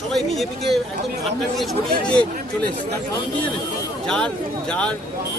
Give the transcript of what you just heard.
সবাই বিজেপিকে একদম ধাক্কা দিয়ে সরিয়ে দিয়ে চলে এসেছে। তার কারণ কি জানেন? যার যার